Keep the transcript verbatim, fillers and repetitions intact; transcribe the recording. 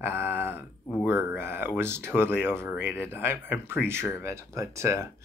uh, were uh, was totally overrated. I, I'm pretty sure of it, but uh,